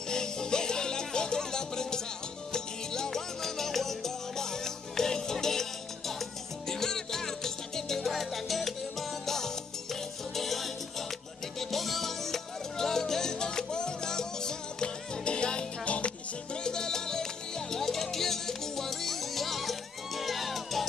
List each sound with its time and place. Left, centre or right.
0.1 s music: left
10.3 s salsa music: centre
11.7 s music: centre